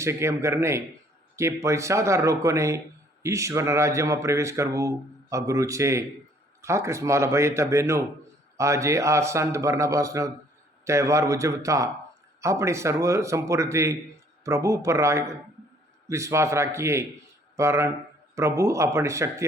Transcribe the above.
શકે એમ કરીને કે પૈસાદાર લોકોને ઈશ્વરના રાજ્યમાં પ્રવેશ કરવું અઘરું છે. હા, ખ્રિસ્તમાં ભાઈ તથા બહેનો, આજે આ સંત બર્નાબાસનો તહેવાર ઉજવતા આપણે સર્વ સંપૂર્ણ રીતે પ્રભુ પર વિશ્વાસ રાખીએ, કારણ પ્રભુ આપણને શક્તિ.